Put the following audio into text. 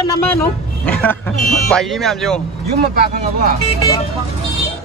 ꯅꯝꯃꯅꯨ꯫ ꯄꯥꯏꯔꯤ ꯃꯌꯥꯝꯁꯦ ꯌꯦꯡꯉꯨ꯫ ꯌꯨꯝ ꯃꯄꯥ ꯈꯪꯉꯕꯣ?